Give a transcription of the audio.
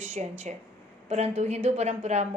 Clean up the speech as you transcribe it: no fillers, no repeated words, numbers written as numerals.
Christian છે, પરંતુ હિન્દુ પરંપરા.